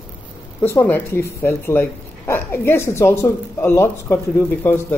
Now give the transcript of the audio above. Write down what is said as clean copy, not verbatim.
This one actually felt like, I guess it's also a lot's got to do because the